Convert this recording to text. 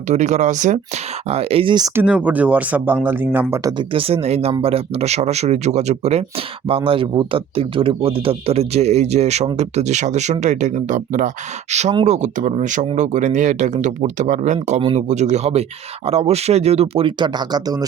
তৈরি করা আছে। এই যে স্ক্রিনের উপর যে হোয়াটসঅ্যাপ বাংলা লিঙ্ক নাম্বারটা দেখতেছেন, এই নাম্বারে আপনারা সরাসরি যোগাযোগ করে বাংলাদেশ ভূতাত্ত্বিক জরিপ অধিদপ্তরের যে এই যে সংক্ষিপ্ত যে সাজেশনটা, এটা কিন্তু আপনারা সংগ্রহ করতে পারবেন। সংগ্রহ করে নিয়ে এটা কিন্তু পড়তে পারবেন, কমন উপযোগী হবে। আর অবশ্যই যেহেতু পরীক্ষা ঢাকাতে।